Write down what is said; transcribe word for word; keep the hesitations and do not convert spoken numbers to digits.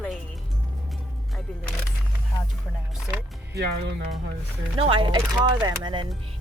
I believe how to pronounce it. Yeah, I don't know how to say it. No, I, I call them and then.